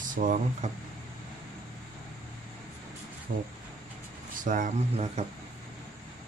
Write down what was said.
2ครับ 6 3นะครับ